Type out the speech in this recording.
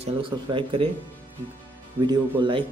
Channel को subscribe करें, video को लाइक।